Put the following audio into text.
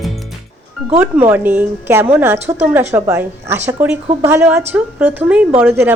Good morning, কেমন আছো তোমরা সবাই? আশা করি খুব ভালো আছো। প্রথমেই বড়দের।